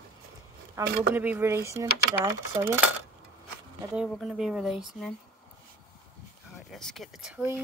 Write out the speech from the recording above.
And we're going to be releasing them today, so yeah. Today we're going to be releasing them. Alright, let's get the tweezers.